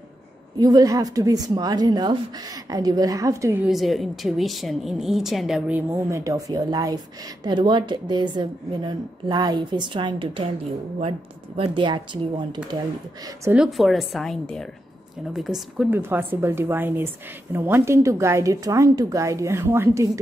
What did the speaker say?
You will have to be smart enough and you will have to use your intuition in each and every moment of your life, that what there's a, you know, life is trying to tell you, what they actually want to tell you. So look for a sign there, because it could be possible divine is wanting to guide you, trying to guide you, and wanting to